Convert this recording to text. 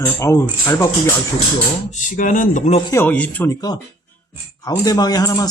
아우, 잘 바꾸기 아주 좋고요. 시간은 넉넉해요. 20초니까. 가운데 방에 하나만.